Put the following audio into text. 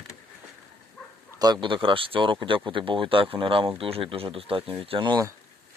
Так буде краще. Цього року, дякувати Богу, і так вони рамок дуже і дуже достатньо відтягнули.